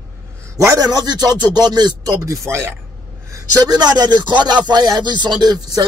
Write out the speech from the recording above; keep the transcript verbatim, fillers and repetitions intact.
Why dem no fit talk to God make stop the fire? Shebi na dem dey call that fire every Sunday.